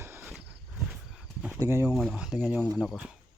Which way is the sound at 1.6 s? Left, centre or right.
Right.